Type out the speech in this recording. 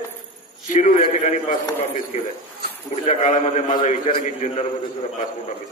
शिरूर या ठिकाणी passport office केलंय. पुढच्या काळामध्ये माझा विचार आहे की जुन्नरमध्ये सुद्धा पासपोर्ट ऑफिस.